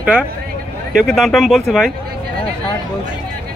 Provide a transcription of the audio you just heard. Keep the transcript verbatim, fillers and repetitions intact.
কেউ কি দাম টাম বলছে ভাই?